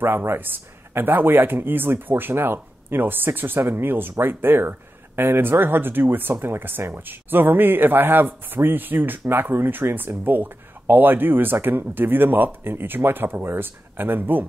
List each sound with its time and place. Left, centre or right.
0.0 s speech: right